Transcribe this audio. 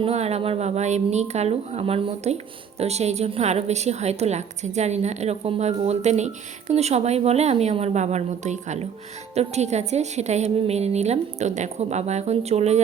আর আমার বাবা এমনিই কালো আমার মতোই, তো সেই জন্য আরও বেশি হয়তো লাগছে, জানি না, এরকমভাবে বলতে নেই, কিন্তু সবাই বলে আমি আমার বাবার মতোই কালো। তো ঠিক আছে, সেটাই আমি মেনে নিলাম। তো দেখো বাবা এখন চলে।